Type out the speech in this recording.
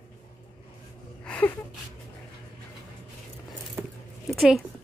Chi.